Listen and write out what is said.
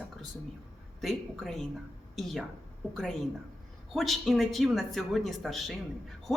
Так розумів. Ти Україна, і я Україна. Хоч і не ті в нас сьогодні старшини, хоч